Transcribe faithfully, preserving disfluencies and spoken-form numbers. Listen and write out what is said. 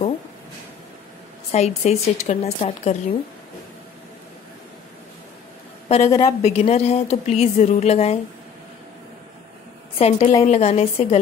को साइड से ही स्टिच करना स्टार्ट कर रही हूँ। पर अगर आप बिगिनर हैं तो प्लीज़ ज़रूर लगाएं। सेंटर लाइन लगाने से गला।